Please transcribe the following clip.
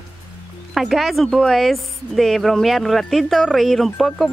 Acá es un poco es de bromear un ratito, reír un poco.